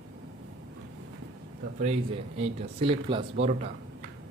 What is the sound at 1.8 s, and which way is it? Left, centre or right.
Speech, right.